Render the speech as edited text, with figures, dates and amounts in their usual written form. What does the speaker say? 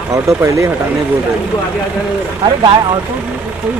Auto पहले ही हटाने बोल रहे थे। अरे गाय ऑटो कोई।